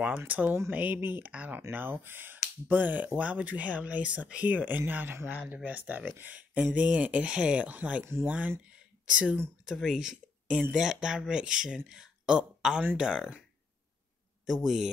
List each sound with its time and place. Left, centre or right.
0.3 s speech: centre
8.0 s speech: right
8.3 s speech: centre
14.4 s a man's voice: centre